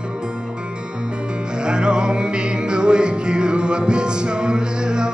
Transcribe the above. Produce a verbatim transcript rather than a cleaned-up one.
I don't mean to wake you up, it's only